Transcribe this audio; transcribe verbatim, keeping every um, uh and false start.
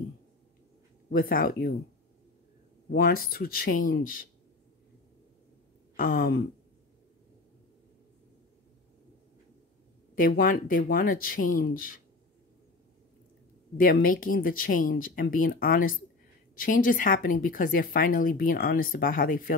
Without you. Wants to change. Um, they want, they want to change. They're making the change and being honest. Change is happening because they're finally being honest about how they feel.